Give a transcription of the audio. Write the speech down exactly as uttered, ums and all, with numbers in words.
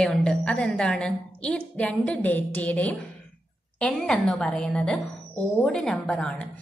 ഉണ്ട്. അതെന്താണ്? ഈ രണ്ട് ഡേറ്റയുടെയും എൻ എന്ന് പറയുന്നത് ഓഡ് നമ്പർ ആണ്.